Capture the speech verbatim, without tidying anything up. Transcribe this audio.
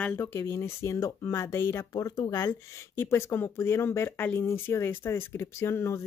Que viene siendo Madeira, Portugal. Y pues como pudieron ver al inicio de esta descripción, nos